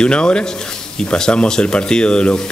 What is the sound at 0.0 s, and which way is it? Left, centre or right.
Speech, centre.